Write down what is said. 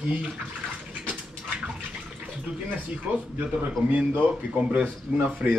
Y si tú tienes hijos, yo te recomiendo que compres una freidora.